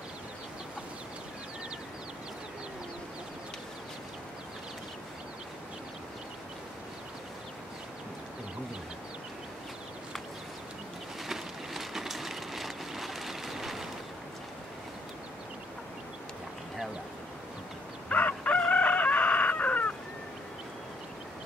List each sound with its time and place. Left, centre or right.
11.2 s vehicle: centre
18.0 s chicken: left